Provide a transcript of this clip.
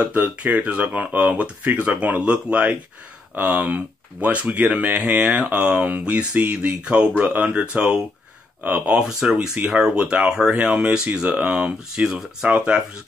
The characters are going, what the figures are going to look like. Once we get them in hand, we see the Cobra Undertow officer. We see her without her helmet. She's a South